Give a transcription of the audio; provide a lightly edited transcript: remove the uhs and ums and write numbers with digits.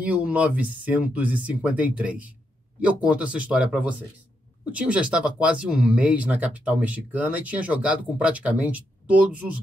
1953. E eu conto essa história para vocês. O time já estava quase um mês na capital mexicana e tinha jogado com praticamente todos os